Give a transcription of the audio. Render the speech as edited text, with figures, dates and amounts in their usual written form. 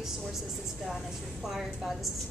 Resources is done as required by the